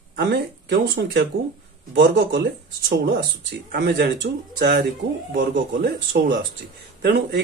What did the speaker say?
ଆମେ କେଉଁ ସଂଖ୍ୟାକୁ ବର୍ଗ କଲେ 16 ଆସୁଛି? ଆମେ ଜାଣିଛୁ 4କୁ ବର୍ଗ କଲେ 16 ଆସୁଛି। ତେଣୁ।